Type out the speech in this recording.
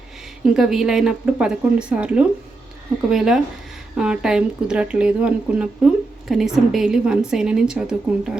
ఇంకా వీలైనప్పుడు 11 సార్లు, ఒకవేళ టైం కుదరట్లేదు అనుకున్నప్పుడు కనీసం డైలీ వన్స్ అయినా నేను చదువుకుంటాను.